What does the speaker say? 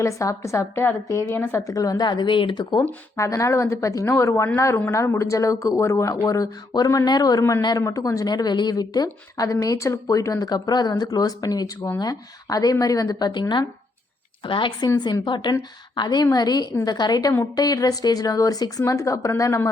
சாப்பிட்டு சாப்பிட்டு அதுக்கு தேவையான சத்துக்கள் வந்து அதுவே எடுத்துக்கும். அதனால் வந்து பார்த்திங்கன்னா ஒரு 1 hour உங்களால் முடிஞ்ச அளவுக்கு ஒரு ஒரு ஒரு மணி நேரம் 1 மணி நேரம் மட்டும் கொஞ்சம் நேரம் வெளியே விட்டு அது மேய்ச்சலுக்கு போயிட்டு வந்ததுக்கப்புறம் அதை வந்து க்ளோஸ் பண்ணி வச்சுக்கோங்க. அதே மாதிரி வந்து பார்த்திங்கன்னா வேக்சின்ஸ் இம்பார்ட்டன்ட். அதே மாதிரி இந்த கரெக்டாக முட்டையிடுற ஸ்டேஜில் வந்து ஒரு 6 மந்த்துக்கு அப்புறம் தான் நம்ம.